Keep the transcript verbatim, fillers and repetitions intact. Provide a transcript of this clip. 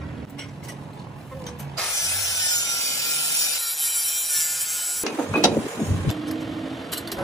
(no speech)